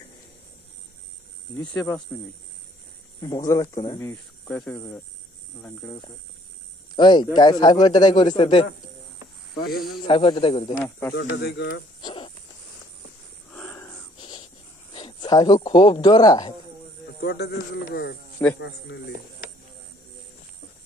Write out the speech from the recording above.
নিচে 5 মিনিট। মজা লাগতো না? মিক্স কয়েছে গেছে, লাইন কেটে গেছে। ওই সাইফুলটা তাই করিস দে, সাইফুলটা তাই করে দে। তোরটা দেখ। সাইফুল খুব ডরায়। তোরটা দে। পার্সোনালি।